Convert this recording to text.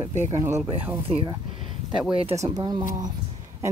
Bigger and a little bit healthier. That way it doesn't burn them off. And